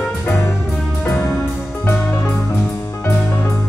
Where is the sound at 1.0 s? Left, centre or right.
Left.